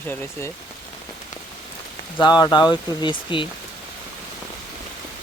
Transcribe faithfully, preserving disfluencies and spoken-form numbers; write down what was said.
রয়েছে, যাওয়াটাও একটু রিস্কি।